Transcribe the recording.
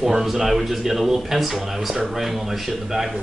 Forms, and I would just get a little pencil and I would start writing all my shit in the back of it.